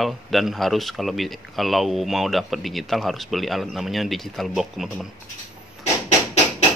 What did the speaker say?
Dan harus kalau mau dapat digital harus beli alat namanya digital box teman-teman.